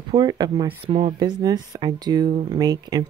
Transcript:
Support of my small business, I do make and